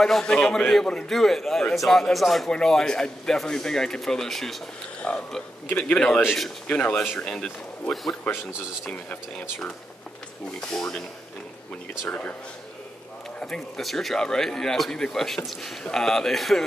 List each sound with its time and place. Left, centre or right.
0.0 s a man's voice: centre
5.0 s a man's voice: centre
10.6 s a man's voice: centre
12.1 s a man's voice: centre
13.4 s speech: centre